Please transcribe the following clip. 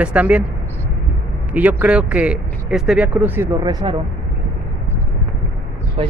También. Y yo creo que este Vía Crucis lo rezaron, pues.